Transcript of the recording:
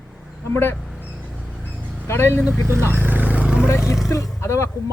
നമ്മുടെ കടയിൽ നിന്ന് കിട്ടുന്ന നമ്മുടെ ഇത്തിൽ അഥവാ.